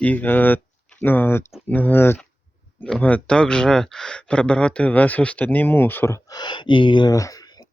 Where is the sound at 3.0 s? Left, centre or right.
Left.